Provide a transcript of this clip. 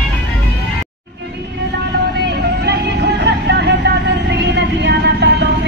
नहीं भूल सकता है।